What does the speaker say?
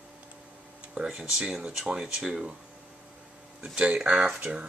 But I can see in the 22, the day after,